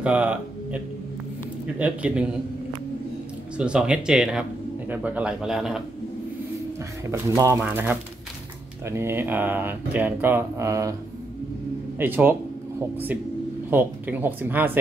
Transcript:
ก็ SF-102 HJ นะครับในการเบิกอะไหล่มาแล้วนะครับ ให้เบิกหม้อมานะครับ ตอนนี้ แกนก็ ไอโชค66 ถึง 65 เซ